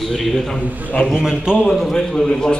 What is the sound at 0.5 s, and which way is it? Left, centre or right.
Speech, left.